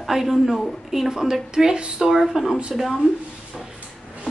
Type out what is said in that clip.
I don't know. Een of ander thrift store van Amsterdam.